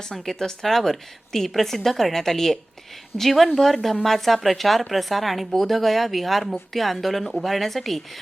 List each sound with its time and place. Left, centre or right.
0.3 s a woman's voice: centre